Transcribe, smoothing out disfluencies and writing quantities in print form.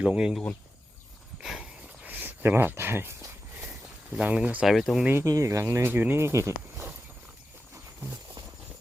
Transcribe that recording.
ลงเองทุกคน จะมาตาย อีกหลังหนึงก็ใส่ไว้ตรงนี้ อีกหลังหนึงอยู่นี่